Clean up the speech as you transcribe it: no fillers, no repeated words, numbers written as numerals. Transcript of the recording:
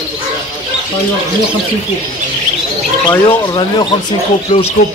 fayots 450 couple. fayots 450 couple. واش couple؟